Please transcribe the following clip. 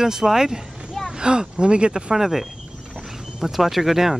Gonna slide? Yeah. Oh, let me get the front of it. Let's watch her go down.